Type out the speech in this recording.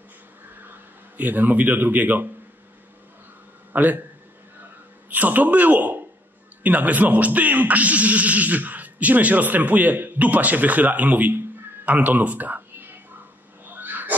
Jeden mówi do drugiego: ale co to było? I nagle znowuż dym, ziemia się rozstępuje, dupa się wychyla i mówi: Antonówka.